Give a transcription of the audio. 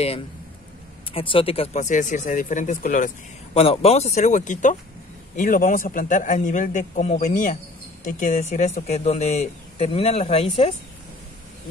Exóticas, por así decirse, de diferentes colores. Bueno, vamos a hacer el huequito y lo vamos a plantar al nivel de como venía. ¿Qué quiere decir esto? Que donde terminan las raíces,